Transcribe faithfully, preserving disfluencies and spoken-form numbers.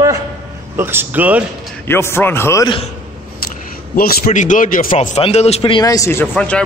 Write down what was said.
Looks good. Your front hood looks pretty good. Your front fender looks pretty nice. Here's your front driver.